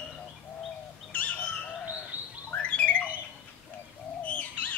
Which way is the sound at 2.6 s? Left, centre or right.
Left.